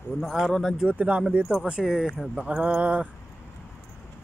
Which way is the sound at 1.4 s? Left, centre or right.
Centre.